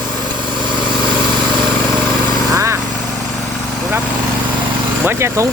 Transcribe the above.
ดูครับ เหมือนจะสง